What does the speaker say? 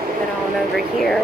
Head on over here.